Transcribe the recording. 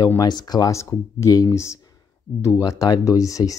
É o mais clássico games do Atari 2600.